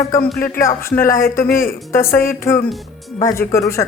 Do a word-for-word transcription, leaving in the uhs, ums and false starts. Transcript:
Completely optional आहे, तुम्ही तसंही ठेवून भाजी करू शकता.